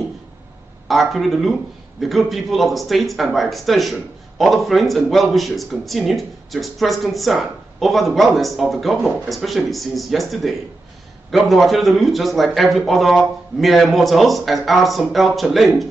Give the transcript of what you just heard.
Akeredolu, the good people of the state, and by extension, other friends and well-wishers continued to express concern over the wellness of the governor, especially since yesterday. Governor Akeredolu, just like every other mere mortals, has had some health challenge.